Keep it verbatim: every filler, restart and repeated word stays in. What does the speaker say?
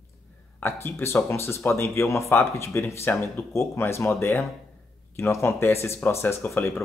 Aqui, pessoal, como vocês podem ver, é uma fábrica de beneficiamento do coco mais moderna, que não acontece esse processo que eu falei para